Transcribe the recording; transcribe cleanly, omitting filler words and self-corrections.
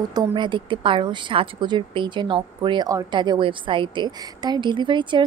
তোমরা দেখতে পারো সাজগোজের পেজে নক করে অর তাদের ওয়েবসাইটে। তার ডেলিভারি চার্জ।